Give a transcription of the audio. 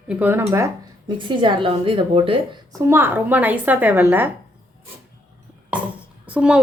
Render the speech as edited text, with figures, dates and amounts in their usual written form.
இப்போ வந்து நம்ம மிக்சி ஜாரில் வந்து இதை போட்டு சும்மா ரொம்ப நைஸாக தேவையில்ல, சும்மா.